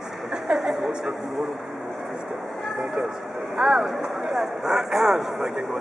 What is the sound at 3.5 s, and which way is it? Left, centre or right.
Speech, centre.